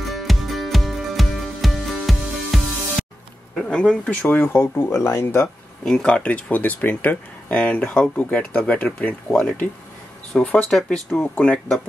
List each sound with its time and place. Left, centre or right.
0.1 s music: centre
3.5 s speech: centre; by 5.5 s left
5.9 s speech: centre